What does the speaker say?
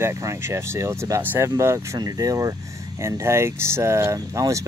That crankshaft seal. It's about $7 from your dealer and takes only.